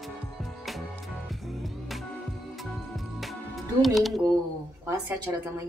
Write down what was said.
Domingo, quase 7 horas da manhã.